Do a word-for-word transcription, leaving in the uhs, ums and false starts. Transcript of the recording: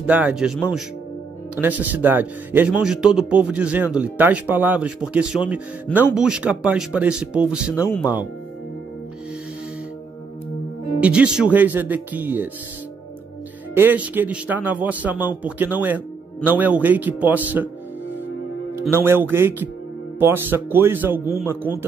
Cidade, as mãos nessa cidade, e as mãos de todo o povo, dizendo-lhe tais palavras, porque esse homem não busca a paz para esse povo, senão o mal. E disse o rei Zedequias: eis que ele está na vossa mão, porque não é, não é o rei que possa, não é o rei que possa coisa alguma contra